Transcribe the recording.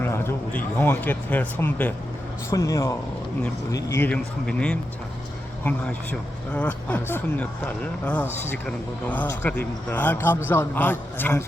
아주 우리 영화계 대선배 손녀님, 우리 이혜령 선배님, 자, 건강하십시오. 아, 손녀딸 시집가는 거 너무 축하드립니다. 아, 감사합니다. 아, 장.